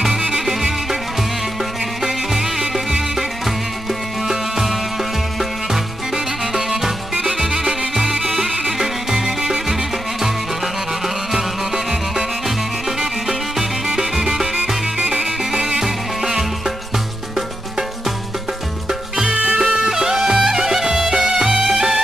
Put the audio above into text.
(no speech)